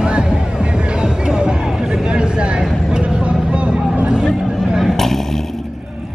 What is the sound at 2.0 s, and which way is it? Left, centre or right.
Vehicle, right.